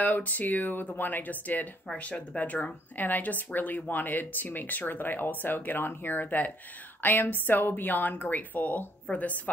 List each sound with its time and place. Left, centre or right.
0.0 s a woman's voice: left